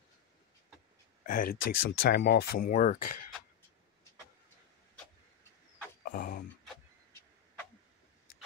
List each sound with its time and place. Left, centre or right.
1.2 s speech: left
1.6 s speech: left
2.0 s speech: left
6.0 s a sound: left